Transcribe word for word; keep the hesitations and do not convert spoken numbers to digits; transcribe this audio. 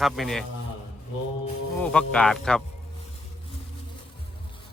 ครับมื้อนี้ โอ้ผักกาดครับ